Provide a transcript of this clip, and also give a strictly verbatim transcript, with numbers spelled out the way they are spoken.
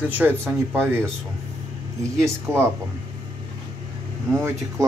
Отличаются они по весу. И есть клапан. Но этих клапанов.